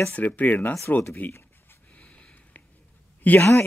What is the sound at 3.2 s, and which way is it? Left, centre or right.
Speech, left.